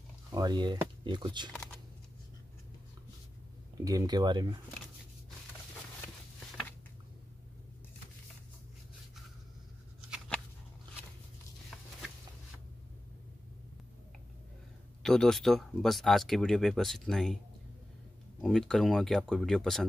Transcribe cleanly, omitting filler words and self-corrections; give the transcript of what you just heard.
और ये कुछ गेम के बारे में। तो दोस्तों बस आज के वीडियो पे बस इतना ही। उम्मीद करूँगा कि आपको वीडियो पसंद।